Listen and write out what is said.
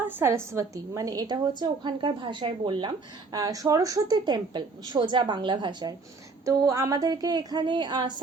সরস্বতী, মানে এটা হচ্ছে ওখানকার ভাষায় বললাম সরস্বতী টেম্পল, সোজা বাংলা ভাষায়। তো আমাদেরকে এখানে।